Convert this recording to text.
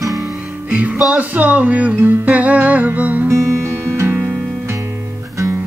If I saw you in heaven.